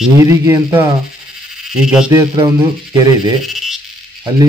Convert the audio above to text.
ನೀರಿಗೆ ಅಂತ ಈ ಗದ್ದೆ ಹತ್ರ ಒಂದು ಕೆರೆ ಇದೆ. ಅಲ್ಲಿ.